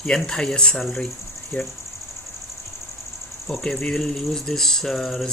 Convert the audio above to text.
Nth highest salary here. Okay, we will use this.